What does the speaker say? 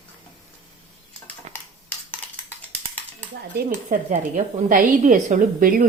ಈಗ ಅದೇ ಮಿಕ್ಸರ್ ಜಾರಿಗೆ ಒಂದು 5 ಎಸಳು ಬೆಳ್ಳುಳ್ಳಿ.